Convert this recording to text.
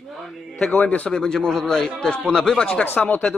Te gołębie sobie będzie można tutaj też ponabywać i tak samo te.